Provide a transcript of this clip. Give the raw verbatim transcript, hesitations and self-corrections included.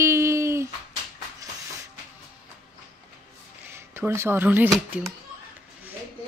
थोड़ा सा और होने देती हूँ।